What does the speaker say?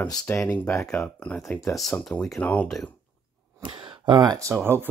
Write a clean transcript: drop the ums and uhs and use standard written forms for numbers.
I'm standing back up, and I think that's something we can all do. All right, so hopefully.